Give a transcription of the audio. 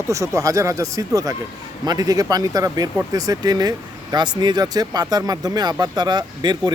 শত শত হাজার হাজার ছিদ্র থাকে। মাটি থেকে পানি তারা বের করতেছে, টেনে গাছ নিয়ে যাচ্ছে, পাতার মাধ্যমে আবার তারা বের করে।